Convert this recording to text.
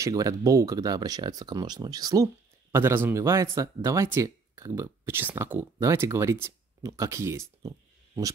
Говорят «боу», когда обращаются ко множественному числу, подразумевается, давайте как бы по чесноку, давайте говорить, ну, как есть. Ну, мы же